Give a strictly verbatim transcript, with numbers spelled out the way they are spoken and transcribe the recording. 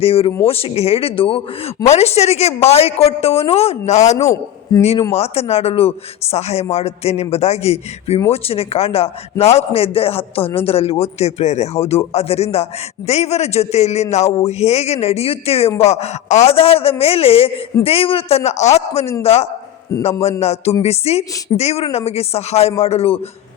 ದೇವರು ಮೋಶೆಗೆ ಹೇಳಿದ್ದು, ಮನುಷ್ಯರಿಗೆ ಬಾಯಿ ಕೊಟ್ಟವನು ನಾನು, ನೀನು ಮಾತನಾಡಲು ಸಹಾಯ ಮಾಡುತ್ತೇನೆಂಬುದಾಗಿ ವಿಮೋಚನೆ ಕಾಂಡ ನಾಲ್ಕನೇ ಅಧ್ಯಾಯ ಹತ್ತು ಹನ್ನೊಂದರಲ್ಲಿ ಓದ್ತೇವೆ ಪ್ರಿಯರೇ. ಹೌದು, ಅದರಿಂದ ದೇವರ ಜೊತೆಯಲ್ಲಿ ನಾವು ಹೇಗೆ ನಡೆಯುತ್ತೇವೆ ಎಂಬ ಆಧಾರದ ಮೇಲೆ ದೇವರು ತನ್ನ ಆತ್ಮನಿಂದ ನಮ್ಮನ್ನು ತುಂಬಿಸಿ ದೇವರು ನಮಗೆ ಸಹಾಯ ಮಾಡಲು.